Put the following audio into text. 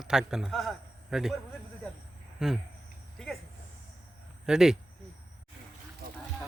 থাকবে না। রেডি? ঠিক আছে। রেডি।